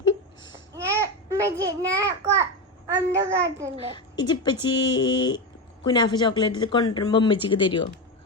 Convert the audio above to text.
ഇജിപ്പച്ചി kunafa chocolate കൊണ്ടുവരുമ്പോൾ ഉമ്മച്ചിക്ക് തരുമോ?